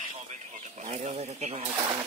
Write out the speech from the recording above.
বাইরে।